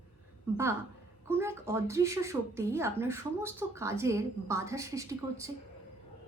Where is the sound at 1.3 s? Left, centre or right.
Centre.